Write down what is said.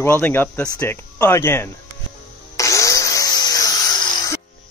Welding up the stick again.